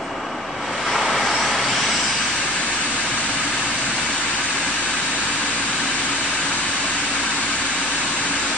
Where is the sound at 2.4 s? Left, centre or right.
Left.